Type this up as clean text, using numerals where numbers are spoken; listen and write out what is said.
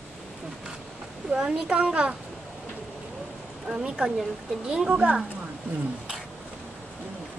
うわ、みかんが。あ、みかんじゃなくてリンゴが。うん。